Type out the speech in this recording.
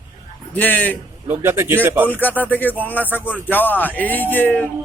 যে লোক যাতে যেতে পারে। কলকাতা থেকে গঙ্গাসাগর যাওয়া, এই যে।